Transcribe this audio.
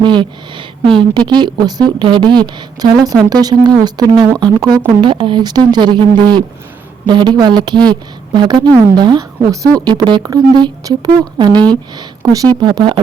మీ ఇంటికి వసు డాడీ చాలా సంతోషంగా వస్తున్నాము, అనుకోకుండా యాక్సిడెంట్ జరిగింది. డాడీ వాళ్ళకి బాగానే ఉందా? వసు ఇప్పుడు ఎక్కడుంది చెప్పు అని ఖుషి పాప.